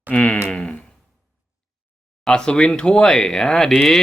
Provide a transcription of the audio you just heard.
อัศวินถ้วยดี